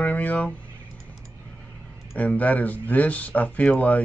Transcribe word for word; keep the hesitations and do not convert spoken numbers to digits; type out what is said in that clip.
Me though, and that is this. I feel like.